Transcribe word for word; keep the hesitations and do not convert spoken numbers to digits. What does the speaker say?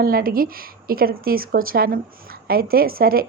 అడిగి ఇక్కడికి తీసుకొచ్చాను. అయితే సరే.